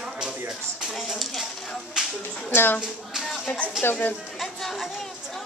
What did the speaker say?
How about the X? No. It's still good. I think it's.